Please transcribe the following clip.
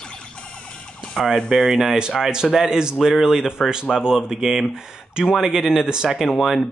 All right, very nice. All right, so that is literally the first level of the game. Do want to get into the second one.